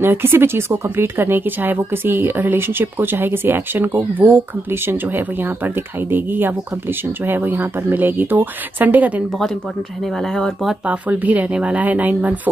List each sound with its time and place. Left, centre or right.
0.0 s speech: right
10.1 s speech: centre
10.9 s speech: centre